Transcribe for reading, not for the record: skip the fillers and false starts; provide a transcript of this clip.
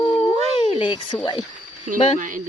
ย เลขสวย เบิ่ง